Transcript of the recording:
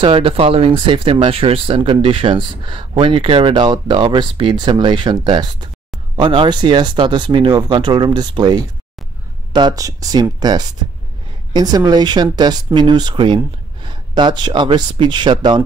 Are the following safety measures and conditions when you carried out the overspeed simulation test. On RCS status menu of control room display, touch Sim Test. In simulation test menu screen, touch overspeed shutdown.